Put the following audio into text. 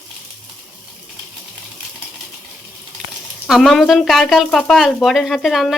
আমার মতন কার কার কপাল বরের হাতে রান্না।